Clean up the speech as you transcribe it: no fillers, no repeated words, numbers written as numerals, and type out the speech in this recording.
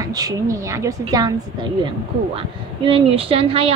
娶你啊，就是这样子的缘故啊。因为女生她要。